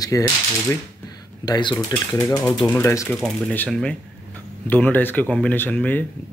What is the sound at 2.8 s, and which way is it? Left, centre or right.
Speech, left.